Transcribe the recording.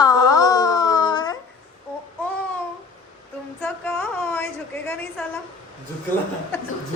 ओ ओ, तुमचं काय झुकेगा नाही साला. झुकला.